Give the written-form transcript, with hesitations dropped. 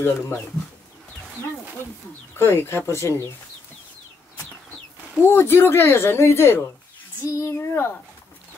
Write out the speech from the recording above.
ललुमा। खै खापर सेनले। ओ zero clay छ नु, जिरो। जिरो।